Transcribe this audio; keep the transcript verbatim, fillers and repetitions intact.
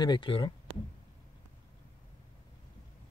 Bekliyorum.